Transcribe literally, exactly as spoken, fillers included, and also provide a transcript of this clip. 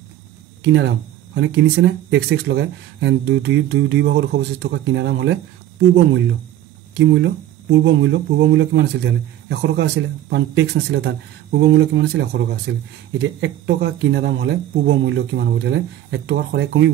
কিনা দাম হয়নে? কিনিছেনে টেক্স চেক্স লগাই দুই দুই দুই দুই বাশ দুশ পঁচিছ টকা কিনা দাম হ'লে পূৰ্ব মূল্য কি মূল্য? পূৰ্ব মূল্য পূৰ্ব মূল্য কিমান আছিল তেতিয়াহ'লে? এশ টকা আছিলে, কাৰণ টেক্স নাছিলে তাত। পূৰ্ব মূল্য কিমান আছিলে? এশ টকা আছিলে। এতিয়া এক টকা কিনা দাম হ'লে পূৰ্ব মূল্য কিমান হ'ব তেতিয়াহ'লে? এক টকাৰ সদায় কমিব।